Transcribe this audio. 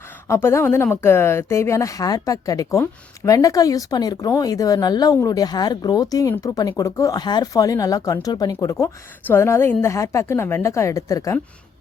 அப்போ தான் வந்து நமக்கு தேவையான ஹேர் பேக் கிடைக்கும். வெண்டைக்காய் யூஸ் பண்ணியிருக்கிறோம். இது நல்லா உங்களுடைய ஹேர் க்ரோத்தையும் இம்ப்ரூவ் பண்ணி கொடுக்கும், ஹேர் ஃபாலையும் நல்லா கண்ட்ரோல் பண்ணி கொடுக்கும். ஸோ அதனால தான் இந்த ஹேர் பேக்கு நான் வெண்டைக்காய் எடுத்திருக்கேன்.